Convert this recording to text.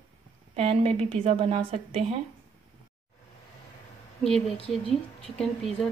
Pan में भी pizza बना सकते हैं। ये देखिए जी, चिकन पिज़्ज़ा।